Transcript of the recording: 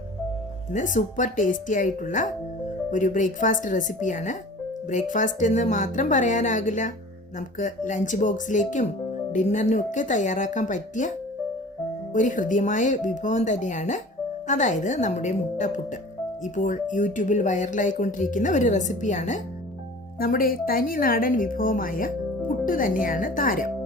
ഇന്ന് super tasty ആയിട്ടുള്ള ഒരു ബ്രേക്ക്ഫാസ്റ്റ് റെസിപ്പിയാണ്. ബ്രേക്ക്ഫാസ്റ്റ് എന്ന് മാത്രം പറയാനാകില്ല, നമുക്ക് ലഞ്ച് ബോക്സിലേക്കും ഡിന്നറിനുമൊക്കെ തയ്യാറാക്കാൻ പറ്റിയ ഒരു ഹൃദ്യമായ വിഭവം തന്നെയാണ്. അതായത് നമ്മുടെ മുട്ടപ്പുട്ട്. ഇപ്പോൾ യൂട്യൂബിൽ വൈറലായിക്കൊണ്ടിരിക്കുന്ന ഒരു റെസിപ്പിയാണ്. നമ്മുടെ തനി നാടൻ വിഭവമായ പുട്ട് തന്നെയാണ് താരം.